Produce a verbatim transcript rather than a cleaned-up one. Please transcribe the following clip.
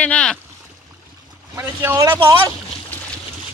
งอ่ะ ไม่ได้เกี่ยวแล้วบอล